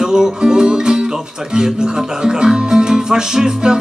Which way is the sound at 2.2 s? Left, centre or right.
Centre.